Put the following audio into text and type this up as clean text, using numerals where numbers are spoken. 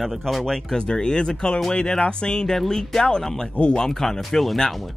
Another colorway, because there is a colorway that I seen that leaked out, and I'm like, oh, I'm kind of feeling that one.